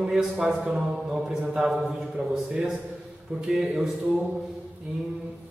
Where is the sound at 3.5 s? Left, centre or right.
Centre.